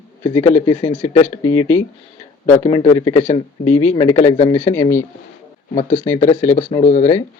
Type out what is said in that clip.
Physical efficiency test PET, document verification DV, medical examination ME. ಮತ್ತು ಸ್ನೇಹಿತರೆ, syllabus ನೋಡುವುದಾದರೆ.